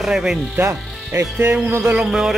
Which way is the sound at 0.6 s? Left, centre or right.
Right.